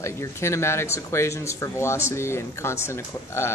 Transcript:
Like your kinematics equations for velocity and constant